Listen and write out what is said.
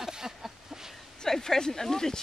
It's my present under the